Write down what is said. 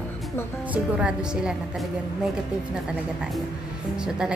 Sigurado sila na talagang negative na talaga tayo. So, talaga.